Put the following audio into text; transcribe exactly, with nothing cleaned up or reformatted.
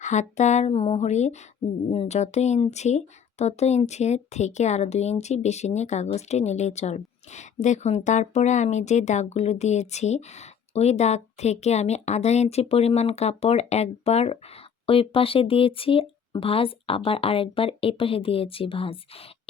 হাতার মোহরি যত ইঞ্চি তত ইঞ্চি থেকে আরও দুই ইঞ্চি বেশি নিয়ে কাগজটি নিলেই চলবে। দেখুন, তারপরে আমি যে দাগগুলো দিয়েছি ওই দাগ থেকে আমি আধা ইঞ্চি পরিমাণ কাপড় একবার ওই পাশে দিয়েছি ভাঁজ, আবার আরেকবার এই পাশে দিয়েছি ভাঁজ।